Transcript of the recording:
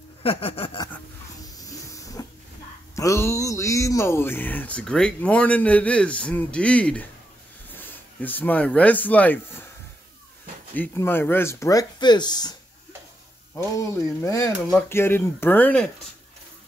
Holy moly, it's a great morning it is indeed. It's my res life. Eating my res breakfast. Holy man, I'm lucky I didn't burn it.